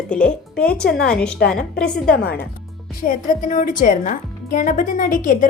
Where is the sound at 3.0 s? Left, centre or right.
Left.